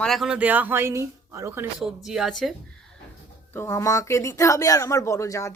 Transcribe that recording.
আমার এখনো দেওয়া হয়নি, আর ওখানে সবজি আছে, তো আমাকে দিতে হবে আর আমার বড় যা।